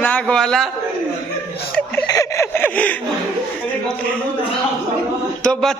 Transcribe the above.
नाक वाला। तो बस।